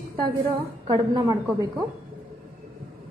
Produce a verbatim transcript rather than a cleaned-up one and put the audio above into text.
ಚಿಕ್ಕದಾಗಿರೋ ಕಡುಬನ್ನ ಮಾಡ್ಕೋಬೇಕು.